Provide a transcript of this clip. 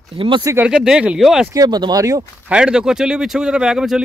हिम्मत सी करके देख लियो, एसके मत मारियो। हाइट देखो, चलिए पीछे को जरा बैग में चलिए।